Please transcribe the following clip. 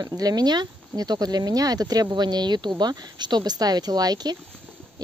Для меня, не только для меня, это требование Ютуба, чтобы ставить лайки.